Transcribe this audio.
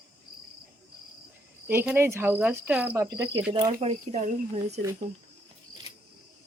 এইখানে এই ঝাউ গাছটা বাপিটা কেটে দেওয়ার পরে কি দারুণ হয়েছে দেখুন।